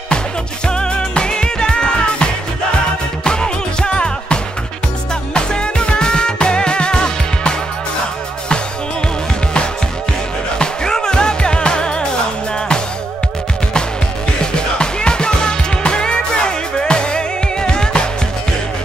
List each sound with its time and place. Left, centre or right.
0.7 s music: left
3.3 s music: left
10.6 s music: centre
14.4 s music: left